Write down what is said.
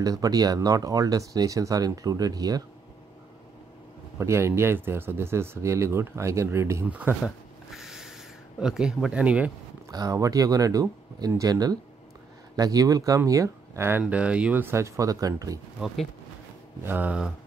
But yeah, not all destinations are included here. But yeah, India is there, so this is really good. I can redeem. Okay, but anyway, what you're gonna do in general, like you will come here and you will search for the country. Okay.